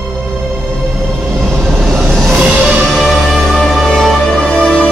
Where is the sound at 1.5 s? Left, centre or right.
Centre.